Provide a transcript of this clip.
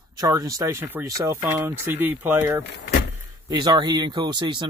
Charging station for your cell phone, CD player. These are heat and cool seats.